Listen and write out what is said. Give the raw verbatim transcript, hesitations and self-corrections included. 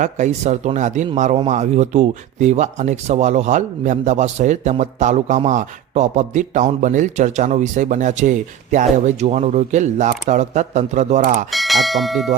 કઈ શરતોને આધીન મારવામાં આવ્યું હતું, તેવા અનેક સવાલો હાલ મહેમદાવાદ શહેર તેમજ તાલુકામાં talk of the town બનેલ ચર્ચાનો વિષય બન્યા છે. ત્યારે હવે જોવાનું રહ્યું કે લાગતા વળગતા તંત્ર દ્વારા આ કંપની દ્વારા.